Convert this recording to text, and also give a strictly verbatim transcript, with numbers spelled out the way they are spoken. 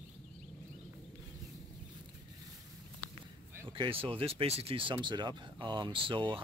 Okay, so this basically sums it up. Um, so.